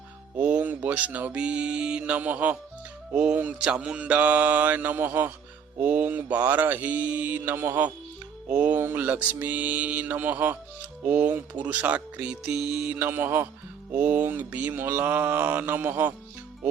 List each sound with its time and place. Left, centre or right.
0.4 s speech: right
7.5 s mantra: right
8.4 s speech: right
13.0 s mantra: right